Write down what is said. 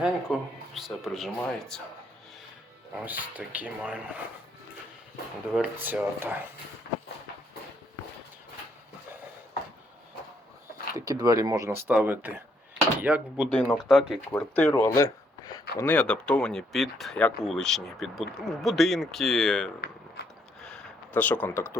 Легенько, все прижимається. Ось такі маємо дверцята. Такі двері можна ставити як в будинок, так і в квартиру, але вони адаптовані під як вуличні, під будинки, те, що контактує.